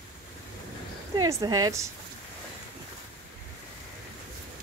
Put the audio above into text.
There's the head.